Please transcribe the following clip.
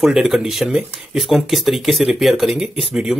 Full dead condition में, इसको हम किस तरीके से रिपेयर करेंगे इस वीडियो में।